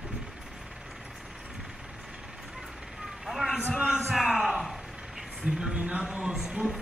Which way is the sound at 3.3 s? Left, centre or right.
Centre.